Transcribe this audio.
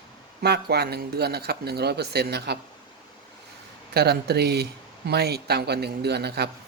มากกว่า 1 เดือนนะครับ 100%นะครับ การันตีไม่ต่ำกว่า 1 เดือนนะครับ